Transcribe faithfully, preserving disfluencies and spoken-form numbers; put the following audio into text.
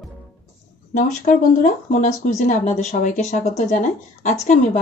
নমস্কার বন্ধুরা, মোনাস কুইজিনে আপনাদের সবাইকে স্বাগত জানাই। আজকে আমি।